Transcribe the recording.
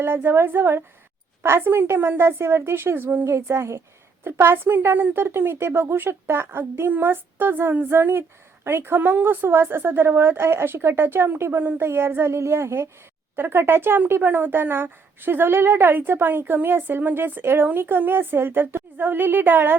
जवळजवळ 5 मिनिटे मंद आचेवरती शिजवून घ्यायचं आहे. तर 5 मिनिटानंतर तुम्ही ते बघू शकता, अगदी मस्त झणझणीत आणि खमंग सुवास असा दरवळत आहे. अशी कटाची आमटी बनवून तयार झालेली आहे. तर कटाची आमटी बनवताना शिजवलेल्या डाळीचं पाणी कमी असेल, म्हणजेच येळवणी कमी असेल, तर शिजवलेली डाळ.